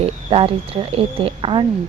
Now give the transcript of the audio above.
दारिद्र्य येते आणि.